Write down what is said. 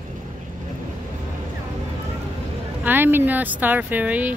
I'm in a Star Ferry.